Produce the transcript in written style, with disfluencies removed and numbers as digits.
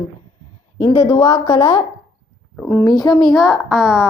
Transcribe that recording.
இந்த துவாக்களை மிக மிக